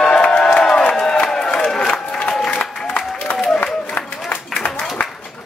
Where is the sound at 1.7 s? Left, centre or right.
Centre.